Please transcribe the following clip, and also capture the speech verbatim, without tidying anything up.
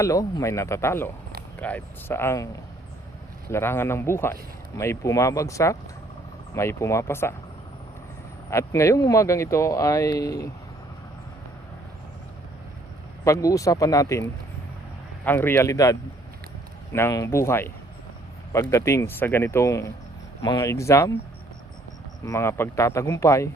May natatalo kahit saang larangan ng buhay. May bumabagsak, may pumapasa. At ngayong umagang ito ay pag-uusapan natin ang realidad ng buhay pagdating sa ganitong mga exam, mga pagtatagumpay.